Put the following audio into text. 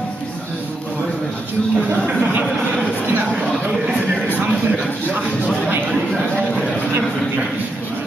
好きな3分間。